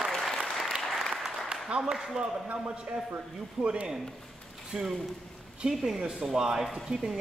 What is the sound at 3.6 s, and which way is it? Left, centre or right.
Speech, right.